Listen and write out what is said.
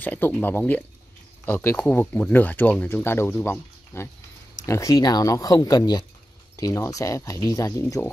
Sẽ tụm vào bóng điện ở cái khu vực một nửa chuồng để chúng ta đầu tư bóng. Đấy. Khi nào nó không cần nhiệt thì nó sẽ phải đi ra những chỗ.